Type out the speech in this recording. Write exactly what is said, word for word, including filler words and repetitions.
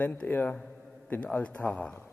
Nennt er den Altar.